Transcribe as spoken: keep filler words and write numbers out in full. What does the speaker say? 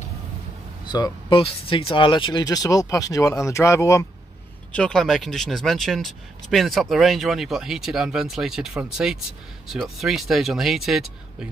So both seats are electrically adjustable, passenger one and the driver one. Dual climate air conditioning as mentioned. Just being the top of the range one, you've got heated and ventilated front seats. So you've got three stage on the heated. We can